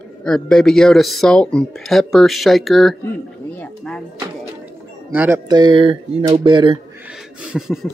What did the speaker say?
Our Baby Yoda salt and pepper shaker. Yeah, mine today. Not up there. You know better.